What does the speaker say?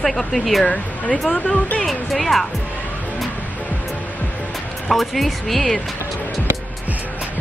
Like up to here. And they filled up the whole thing. So yeah. Oh, it's really sweet.